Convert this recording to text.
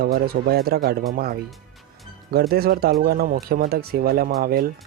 સવારે શોભાયાત્રા કાઢવામાં આવી. ગળતેશ્વર તાલુકાના મુખ્ય મથક સેવાલિયામાં આવેલ.